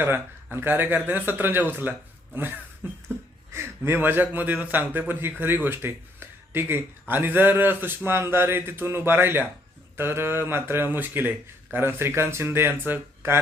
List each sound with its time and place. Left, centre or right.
0.5 s speech: right